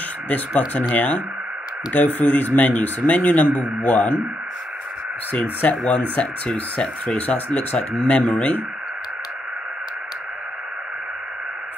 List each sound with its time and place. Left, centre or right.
0.9 s a man's voice: left
5.6 s speech: left
8.4 s a man's voice: left